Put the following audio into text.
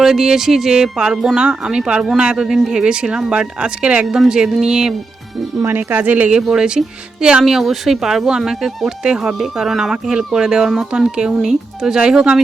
করে দিয়েছি যে পারবো না, আমি পারবো না এতদিন ভেবেছিলাম, বাট আজকের একদম জেদ নিয়ে মানে কাজে লেগে পড়েছি যে আমি অবশ্যই পারবো, আমাকে করতে হবে, কারণ আমাকে হেল্প করে দেওয়ার মতন কেউ নেই। তো যাই হোক, আমি।